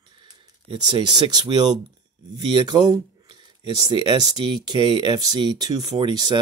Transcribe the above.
It's a six-wheeled vehicle. It's the SdKfz 247.